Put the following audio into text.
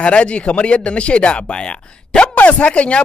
Haraji kamar yadda na shaida a baya. Tabbas hakan ya.